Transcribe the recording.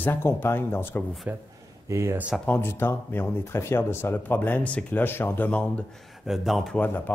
Accompagne dans ce que vous faites. Et ça prend du temps, mais on est très fiers de ça. Le problème, c'est que là, je suis en demande d'emploi de la part